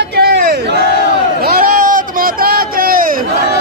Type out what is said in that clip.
Bharat माता के।